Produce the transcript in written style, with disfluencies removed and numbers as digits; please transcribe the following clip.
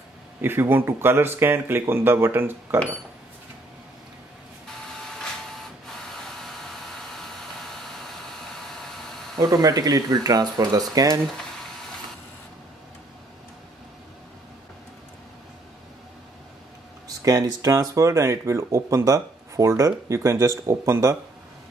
If you want to color scan, click on the button color. Automatically it will transfer the scan. Scan is transferred and it will open the folder. You can just open the